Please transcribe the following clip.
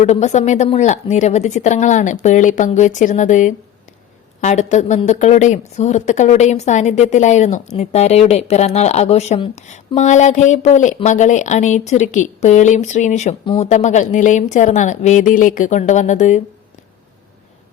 കുടുംബസമേതമുള്ള നിരവധി ചിത്രങ്ങളാണ് പേളി പങ്കുവച്ചിരുന്നത്. അടുത്ത ബന്ധുക്കളുടെയും സുഹൃത്തുക്കളുടെയും സാന്നിധ്യത്തിലായിരുന്നു നിതാരയുടെ പിറന്നാൾ ആഘോഷം. മാലാഖയെപ്പോലെ മകളെ അണിയിച്ചൊരുക്കി പേളിയും ശ്രീനിഷും മൂത്ത മകൾ നിലയും ചേർന്നാണ് വേദിയിലേക്ക് കൊണ്ടുവന്നത്.